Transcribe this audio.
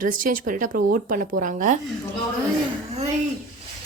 Dress change பண்ணிவிட்டு அப்புறம் vote பண்ண போகிறாங்க.